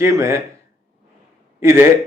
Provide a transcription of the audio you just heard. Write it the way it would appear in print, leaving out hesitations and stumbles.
Team இது.